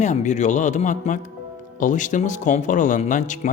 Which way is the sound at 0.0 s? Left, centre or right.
Centre.